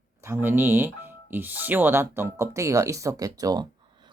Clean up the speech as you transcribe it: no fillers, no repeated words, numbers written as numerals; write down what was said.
당연히 이 씌워놨던 껍데기가 있었겠죠.